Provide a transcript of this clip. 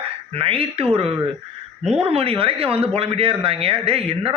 Night ஒரு 3 மணி வரைக்கும் வந்து புலம்பிட்டே இருந்தாங்க. டே என்னடா.